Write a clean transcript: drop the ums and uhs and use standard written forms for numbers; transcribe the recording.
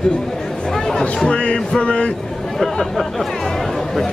Scream for me!